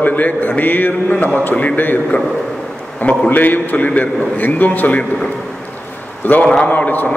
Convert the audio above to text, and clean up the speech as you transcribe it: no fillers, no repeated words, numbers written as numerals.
கணீர்னு நம்ம சொல்லிகிட்டே இருக்கணும். நமக்குள்ளேயும் சொல்லிகிட்டே இருக்கணும், எங்கும் சொல்லிட்டு இருக்கணும். ஏதோ நாமாவளி சொன்னா.